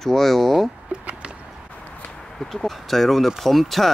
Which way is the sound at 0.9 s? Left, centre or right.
Right.